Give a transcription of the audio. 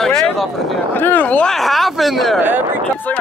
Dude, what happened there?